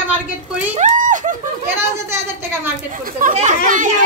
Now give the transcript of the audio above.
Market করি, এরাও যাতে এদের টাকা মার্কেট করতে পারে।